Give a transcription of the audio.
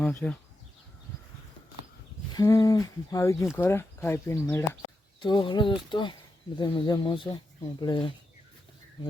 છે. હું આવી ગયું ઘરે, ખાઈ પીને મળ્યા. તો હલો દોસ્તો, બધા મજામાં છો? આપણે.